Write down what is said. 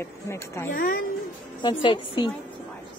Next time. Yan. Ang sexy.